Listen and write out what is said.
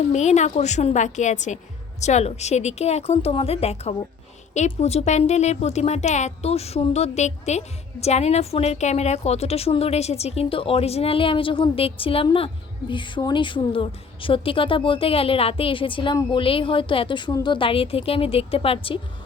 Main আকর্ষণ বাকি আছে, চলো সেদিকে এখন তোমাদের দেখাবো। এই পুজো প্যান্ডেলের প্রতিমাটা এত সুন্দর দেখতে, জানি না ফোনের ক্যামেরায় কতটা সুন্দর এসেছে, কিন্তু অরিজিনালি আমি যখন দেখছিলাম না, ভীষণই সুন্দর। সত্যি কথা বলতে গেলে রাতে এসেছিলাম বলেই হয়তো এত সুন্দর দাঁড়িয়ে থেকে আমি দেখতে পারছি।